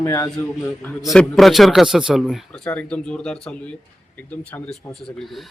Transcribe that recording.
मैं आज उमेदवार साहेब, प्रचार कसा चालू आहे? प्रचार एकदम जोरदार चालू आहे, एकदम छान रिस्पॉन्स आहे सगळीकडे.